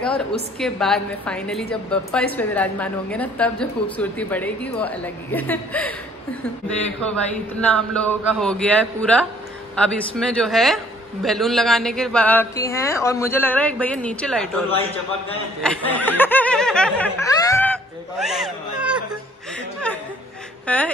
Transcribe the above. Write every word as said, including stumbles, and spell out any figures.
और उसके बाद में फाइनली जब बप्पा इस पे विराजमान होंगे ना, तब जो खूबसूरती बढ़ेगी वो अलग ही है। देखो भाई इतना हम लोगों का हो गया है पूरा। अब इसमें जो है बैलून लगाने के बाकी हैं और मुझे लग रहा है एक भैया नीचे लाइट और भाई चपक गए। है।